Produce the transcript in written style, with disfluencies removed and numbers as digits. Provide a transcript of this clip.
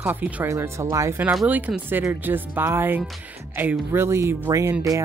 Coffee trailer to life. And I really considered just buying a really ran down